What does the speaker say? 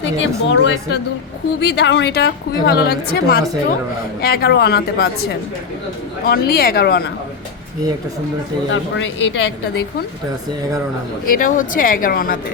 থেকে বড় একটা দুল, খুবই দারুণ, এটা খুবই ভালো লাগছে। মাত্র 11 আনাতে পাচ্ছেন, অনলি 11 আনা। এই একটা সুন্দর একটা। তারপরে এটা একটা দেখুন, এটা আছে 11 আনার মধ্যে। এটা হচ্ছে 11 আনাতে।